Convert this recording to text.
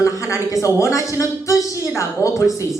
하나님께서 원하시는 뜻이라고 볼 수 있습니다.